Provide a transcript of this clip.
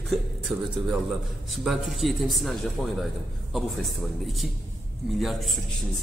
Tövbe tövbe Allah. Şimdi ben Türkiye'yi temsilen Japonya'daydım. Abu Festivali'nde 2 milyar küsür kişinin.